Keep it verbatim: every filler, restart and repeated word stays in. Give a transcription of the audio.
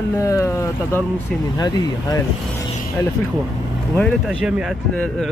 تاع دار المسنين، هذه هي، هاي هاي في ال coin، وهاي تاع جامعه.